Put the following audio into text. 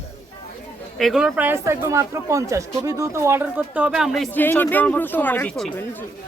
এগুলোর প্রাইস থাকবে মাত্র 50। খুবই দ্রুত অর্ডার করতে হবে, আমরা স্ক্রিনশট দেওয়ার মতো সময় দিচ্ছি।